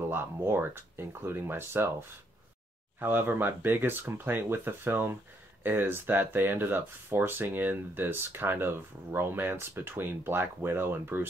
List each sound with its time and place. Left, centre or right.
0.0 s speech: right